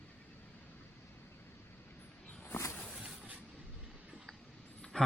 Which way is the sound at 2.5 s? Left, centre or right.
Left.